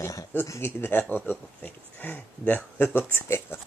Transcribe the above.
Look at that little face. That little tail.